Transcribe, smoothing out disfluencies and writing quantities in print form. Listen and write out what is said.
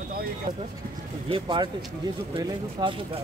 तो ये पार्ट, ये जो पहले जो था तो।